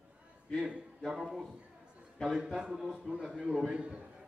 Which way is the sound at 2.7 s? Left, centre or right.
Centre.